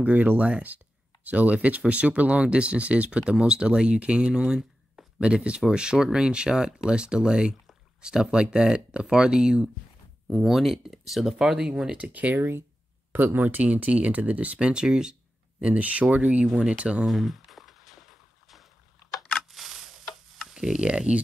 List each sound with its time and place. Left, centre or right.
0.0 s speech: right; by 9.7 s centre
10.3 s speech: centre
12.1 s speech: right
12.4 s speech: right
17.0 s music: centre
19.5 s a sound: centre
20.8 s speech: right